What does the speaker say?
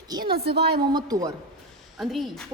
І називаємо мотор. Андрій.